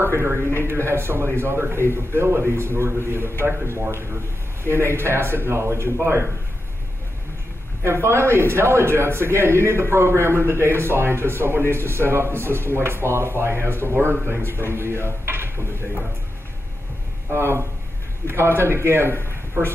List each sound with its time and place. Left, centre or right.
0.0 s a man's voice: right
7.8 s a man's voice: right
17.3 s a man's voice: right